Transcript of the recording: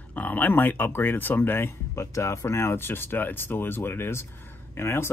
I might upgrade it someday, but for now, it's just, it still is what it is. And I also